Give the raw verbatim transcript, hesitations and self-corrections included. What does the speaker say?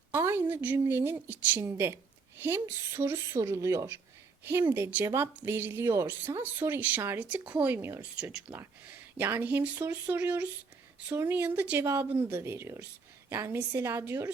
Aynı cümlenin içinde hem soru soruluyor hem de cevap veriliyorsa soru işareti koymuyoruz çocuklar. Yani hem soru soruyoruz, sorunun yanında cevabını da veriyoruz. Yani mesela diyoruz.